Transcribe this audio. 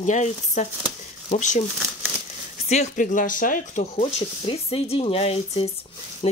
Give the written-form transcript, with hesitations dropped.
Меняются. В общем, всех приглашаю, кто хочет, присоединяйтесь.